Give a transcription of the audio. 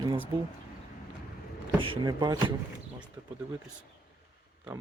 У нас був. Хто ще не бачив, можете подивитись. Там.